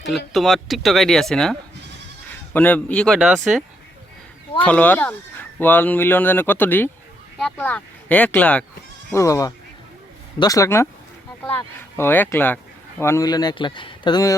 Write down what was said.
তাহলে তোমার TikTok ID আছে না? মানে কয়টা আছে ফলোয়ার? 1 মিলিয়ন জানে কতটি? 1 লাখ। 1 লাখ? ও বাবা, 10 লাখ না? 1 লাখ। ও 1 লাখ, 1 মিলিয়ন 1 লাখ। তা তুমি।